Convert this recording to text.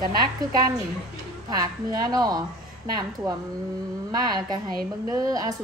ก็หนักคือกัน ภาคเหนือเนาะ น้ำท่วมมาก็ให้เบิ่งเด้อ